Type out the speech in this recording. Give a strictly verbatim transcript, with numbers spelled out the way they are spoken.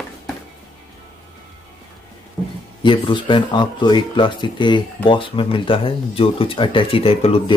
ये Bruce pen आपको एक प्लास्टिक के बॉक्स में मिलता है जो कुछ अटैची टाइप का लुक।